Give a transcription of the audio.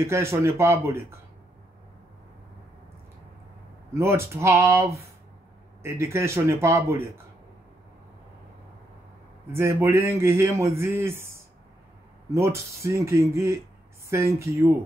Education public. Not to have education public. They bring him this, not thinking thank you.